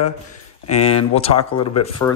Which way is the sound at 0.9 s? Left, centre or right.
Centre.